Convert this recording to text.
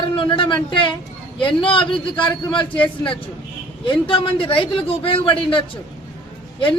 ఉండడం అంటే ఎన్నో అభివృద్ధి కార్యక్రమాలు చేసిండొచ్చు, ఎంతో మంది రైతులకు ఉపయోగపడి ఉండొచ్చు.